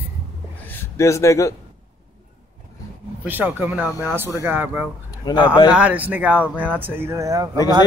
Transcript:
This nigga. For sure coming out, man. I swear to God, bro. I'm the hottest nigga out, man. I tell you that. I'm the hottest.